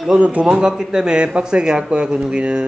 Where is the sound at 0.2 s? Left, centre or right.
Right.